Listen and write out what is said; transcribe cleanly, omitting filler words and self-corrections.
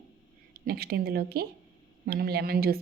Next ఇందులోకి మనం lemon juice.